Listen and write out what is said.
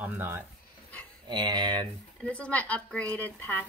I'm not. And this is my upgraded pack.